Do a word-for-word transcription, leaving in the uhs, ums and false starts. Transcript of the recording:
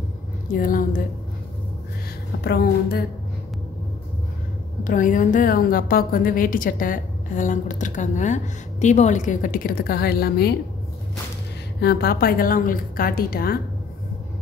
இதெல்லாம் வந்து. அப்புறம் வந்து அப்புறம் இது வந்து அவங்க அப்பாவுக்கு வந்து வேட்டி சட்டை அதெல்லாம் கொடுத்துருக்காங்க, தீபாவளிக்கு கட்டிக்கிறதுக்காக எல்லாமே. பாப்பா இதெல்லாம் உங்களுக்கு காட்டிட்டா.